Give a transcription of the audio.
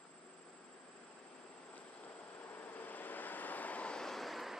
(no speech)